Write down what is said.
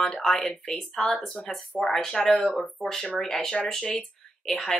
Eye and Face Palette. This one has 4 eyeshadow or 4 shimmery eyeshadow shades, a highlighter.